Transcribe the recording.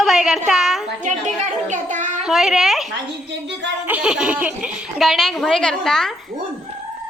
भय करता? चड्डी काढून घेता. होय रे. माझी चड्डी काढून घेता. गण्याक भय करता. ऊन.